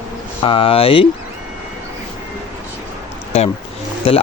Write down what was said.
I am. তাহলে।